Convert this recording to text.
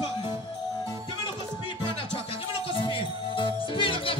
Give me a little speed on that track. Give me a little speed. Speed up that.